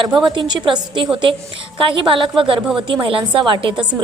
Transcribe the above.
गर्भवतींची प्रसूती होते. काही बालक व गर्भवती महिलांचा वाटेतच.